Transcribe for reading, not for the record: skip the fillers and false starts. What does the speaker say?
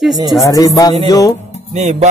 Dari Bang Jo. Nih.